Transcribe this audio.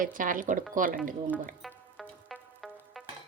సార్లు కడుక్కోవాలండి గోంగూర.